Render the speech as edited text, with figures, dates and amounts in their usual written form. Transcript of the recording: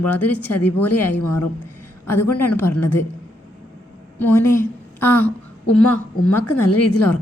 അതൊരു ചതി പോലെയായി മാറും. അതുകൊണ്ടാണ് പറഞ്ഞത്. മോനെ, ആ ഉമ്മാക്ക് നല്ല രീതിയിൽ.